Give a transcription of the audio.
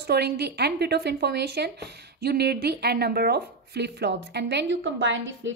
Storing the n bit of information, you need the n number of flip-flops, and when you combine the flip